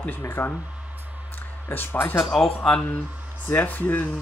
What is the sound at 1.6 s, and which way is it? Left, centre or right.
Speech, left.